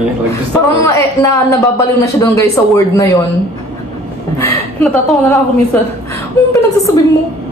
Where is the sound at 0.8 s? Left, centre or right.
Centre.